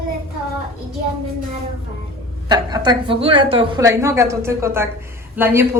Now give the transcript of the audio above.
To idziemy na rowery. Tak, a tak w ogóle to hulajnoga to tylko tak dla